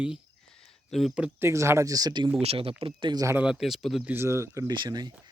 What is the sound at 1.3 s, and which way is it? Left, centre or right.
Speech, right.